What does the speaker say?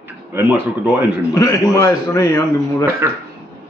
Ei maistuko tuo ensimmäinen? Ei maistu, niin onkin muuten.